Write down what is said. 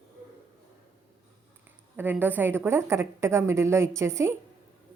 రెండో సైడ్ కూడా కరెక్ట్గా మిడిల్లో ఇచ్చేసి.